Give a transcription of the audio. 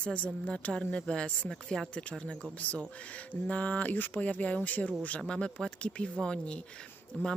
Sezon na czarny bez, na kwiaty czarnego bzu, już pojawiają się róże, mamy płatki piwonii, mamy